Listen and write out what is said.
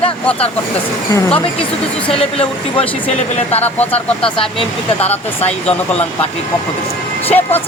প্রচার করতেছে। তবে কিছু কিছু ছেলেপেলে, উঠতি বয়সী ছেলেপেলে তারা প্রচার করতেছে, আমি এমপিতে দাঁড়াতে চাই জনকল্যাণ পার্টির পক্ষ থেকে। সে প্রচার।